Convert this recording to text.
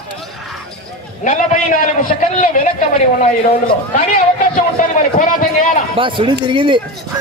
44 సెకండ్లు వెనకబడి ఉన్నాయి ఈ రౌండ్ లో. కానీ అవకాశం ఉంటుంది, మరి పోరాటం చేయాలా? బా సుడి తిరిగింది.